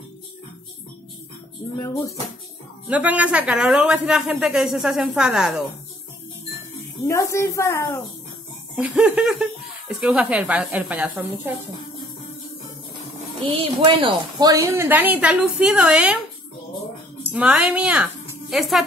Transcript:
Me gusta. No pongas esa cara, luego va a decir la gente que se estás enfadado. No estoy enfadado. Es que usa hacer el payaso al muchacho. Y bueno, jolín, Dani, te has lucido, ¿eh? Madre mía. Esta